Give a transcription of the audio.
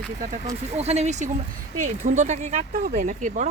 কাটা কমপ্লিট। ওখানে মিষ্টি কুমড়া, এই ধুন্দলটাকে কাটতে হবে নাকি বড়?